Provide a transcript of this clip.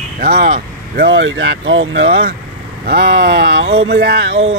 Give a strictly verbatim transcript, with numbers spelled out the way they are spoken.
Đó, rồi là còn nữa à, omega.